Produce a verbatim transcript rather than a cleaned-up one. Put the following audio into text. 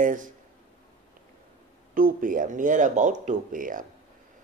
Is two P M, near about two P M.